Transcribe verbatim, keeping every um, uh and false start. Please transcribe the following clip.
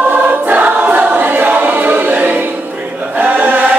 Down the lane, bring the